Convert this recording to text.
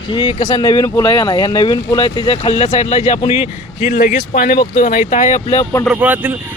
ही कसं नवीन पूल आहे का नाही, ह्या नवीन पूल आहे, त्याच्या खाल्ल्या साईडला जे आपण ही ही लगेच पाणी बघतो का नाही, इथं आहे आपल्या पंढरपुरातील.